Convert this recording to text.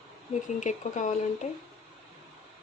మీకు ఇంకెక్కువ కావాలంటే.